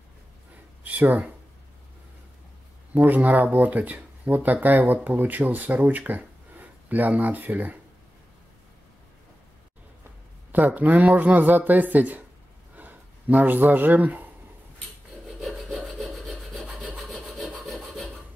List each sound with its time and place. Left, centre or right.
0.8 s speech: right
2.9 s speech: right
10.5 s speech: right
12.7 s a sound: right
15.2 s wood: centre
16.8 s wood: centre
17.6 s wood: centre